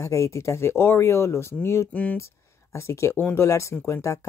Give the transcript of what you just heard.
Las galletitas de Oreo, los Newtons. Así que $1.50.